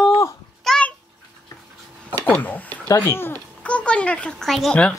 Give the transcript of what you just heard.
ここの？ Daddy の？ここのとこで。